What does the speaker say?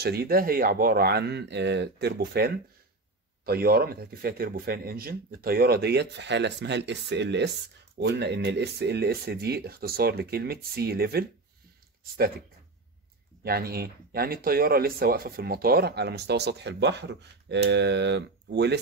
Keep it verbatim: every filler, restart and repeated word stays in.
شديدة هي عبارة عن آه، turbofan، طيارة متركب فيها turbofan engine. الطيارة ديت في حاله اسمها ال SLS، وقلنا ان ال SLS دي اختصار لكلمة sea level static. يعني إيه؟ يعني الطيارة لسه واقفة في المطار على مستوى سطح البحر آه ولسه.